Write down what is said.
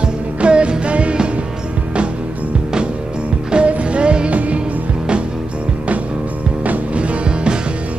Christine, Christine.